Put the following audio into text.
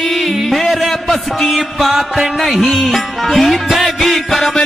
मेरे बस की बात नहीं, बीतेगी कर्म।